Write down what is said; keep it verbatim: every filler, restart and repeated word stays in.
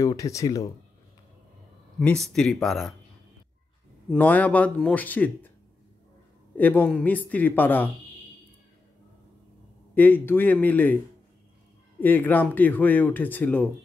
উঠেছিল মিস্ত্রিপাড়া। নয়াবাদ মসজিদ এবং মিস্ত্রিপাড়া এই দুয়ে মিলে এ গ্রামটি হয়ে উঠেছিল।